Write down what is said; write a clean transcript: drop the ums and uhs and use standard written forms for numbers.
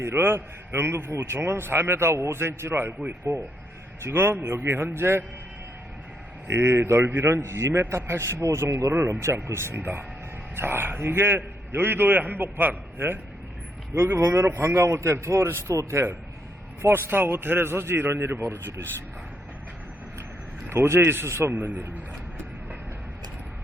일은 영등포구청은 4m 5cm로 알고 있고 지금 여기 현재 이 넓이는 2m 85 정도를 넘지 않고 있습니다. 자, 이게 여의도의 한복판. 예? 여기 보면은 관광호텔, tourist 호텔, four star 호텔에서 이런 일이 벌어지고 있습니다. 도저히 있을 수 없는 일입니다.